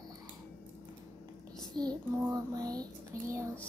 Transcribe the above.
You see more of my videos.